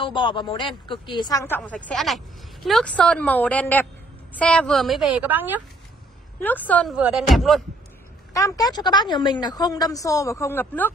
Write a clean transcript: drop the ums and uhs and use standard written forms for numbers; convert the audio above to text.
Bò và màu đen cực kỳ sang trọng và sạch sẽ này. Nước sơn màu đen đẹp. Xe vừa mới về các bác nhé. Nước sơn vừa đen đẹp luôn. Cam kết cho các bác nhà mình là không đâm xô và không ngập nước.